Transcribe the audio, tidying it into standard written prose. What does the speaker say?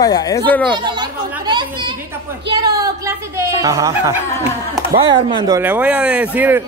Vaya, eso es lo... Quiero clases de... Ajá. Vaya, Armando, le voy a decir.